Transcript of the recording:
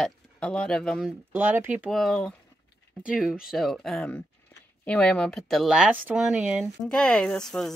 A lot of them, a lot of people do. So, anyway, I'm going to put the last one in. Okay, this was